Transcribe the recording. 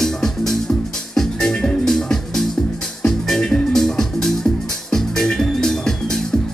(no speech)